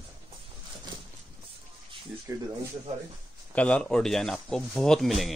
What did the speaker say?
इसके डिजाइन से सारे कलर और डिजाइन आपको बहुत मिलेंगे।